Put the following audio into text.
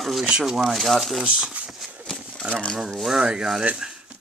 Not really sure when I got this. I don't remember where I got it.